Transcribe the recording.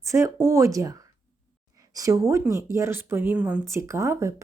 Це одяг. Сьогодні я розповім вам цікаве.